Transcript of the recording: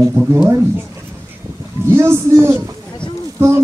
Поговорить. Если там